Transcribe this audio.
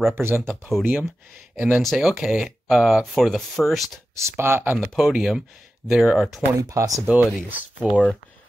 Represent the podium, and then say, okay, for the first spot on the podium, there are 20 possibilities for